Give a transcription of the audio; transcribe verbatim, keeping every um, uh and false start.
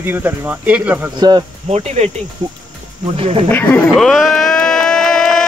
में तर्जुमा एक लफ्ज़। Sir. Motivating.